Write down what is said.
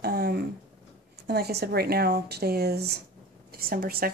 And like I said, right now, today is December 2nd.